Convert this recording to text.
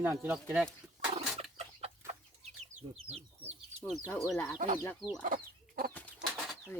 นั่นจิล็อกแกรก รถเขาเออหลาไปเห็ดลักหัว เขาเห็